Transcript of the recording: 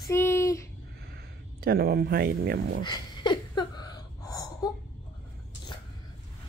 Sí. Ya no vamos a ir, mi amor.